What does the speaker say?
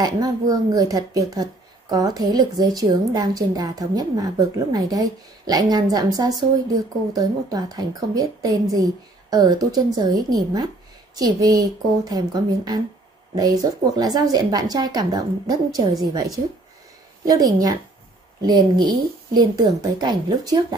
Đại Ma Vương người thật việc thật, có thế lực dưới trướng đang trên đà thống nhất ma vực lúc này đây, lại ngàn dặm xa xôi đưa cô tới một tòa thành không biết tên gì ở tu chân giới nghỉ mát, chỉ vì cô thèm có miếng ăn. Đây rốt cuộc là giao diện bạn trai cảm động đất trời gì vậy chứ? Lưu Đình Nhạn liền nghĩ, liên tưởng tới cảnh lúc trước đã.